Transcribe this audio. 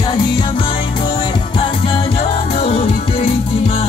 Hia mai koe, aka nono i te hiti.